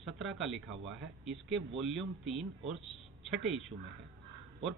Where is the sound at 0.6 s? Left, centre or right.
Right.